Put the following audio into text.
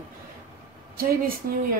Chinese New Year.